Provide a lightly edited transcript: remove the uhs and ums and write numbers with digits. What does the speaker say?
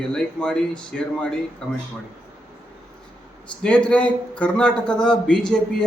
Like ಮಾಡಿ, share ಮಾಡಿ, comment ಮಾಡಿ. ಸ್ನೇಹಿತರೆ, ಕರ್ನಾಟಕದ ಬಿಜೆಪಿಯ